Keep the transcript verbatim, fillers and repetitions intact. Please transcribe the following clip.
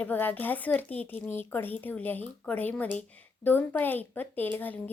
बघा, गॅसवरती इथे मी कढई ठेवली आहे. कढईमध्ये दोन पळ्या इतपत तेल घालून.